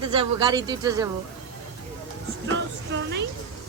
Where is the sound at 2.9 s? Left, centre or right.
Right.